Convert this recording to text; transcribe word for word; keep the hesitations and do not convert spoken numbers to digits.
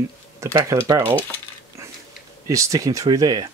The back of the barrel is sticking through there.